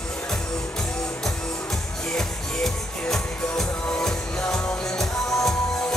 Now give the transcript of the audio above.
Yeah, 'cause it goes on and on and on.